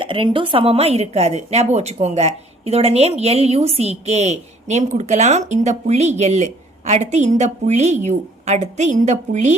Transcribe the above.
ரெண்டும் சமமா இருக்காது, ஞாபகம் வச்சுக்கோங்க. இதோட name LUCK. Name கொடுக்கலாம். இந்த புள்ளி L, அடுத்து இந்த புள்ளி U, அடுத்து இந்த புள்ளி.